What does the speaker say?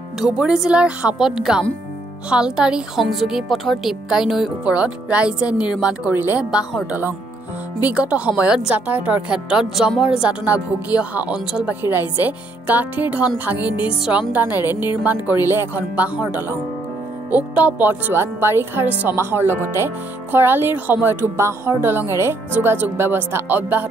ধুবুৰী জিলাৰ সাপটগাম শালটাৰী সংযোগী পথৰ টিপকাই নৈৰ ওপৰত ৰাইজে নিৰ্মাণ কৰিলে বাঁহৰ দলং। বিগত সময়ত যাতায়াতৰ ক্ষেত্ৰত যমৰ যাতনা ভুগি অহা অঞ্চলবাসী ৰাইজে গাঁঠিৰ ধন ভাঙি নিজ শ্ৰমদানেৰে নিৰ্মাণ কৰিলে এখন বাঁহৰ দলং। উক্ত পথছোৱাত বাৰিষাৰ ছমাহৰ লগতে খৰালিৰ সময়তো বাঁহৰ দলঙেৰে যোগাযোগ ব্যৱস্থা অব্যাহত।